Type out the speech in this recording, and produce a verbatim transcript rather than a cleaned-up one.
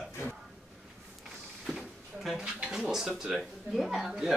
Okay, I'm a little stiff today. Yeah. Yeah.